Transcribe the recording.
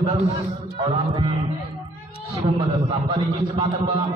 और आप हैं शिवम मदद आपका नीचे से बात।